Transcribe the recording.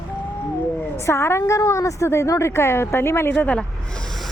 ಸಾರಂಗನೂ ಅನಿಸ್ತದೆ ಇದು ನೋಡ್ರಿ, ತಲೆ ಮೇಲೆ ಇದದಲ್ಲ.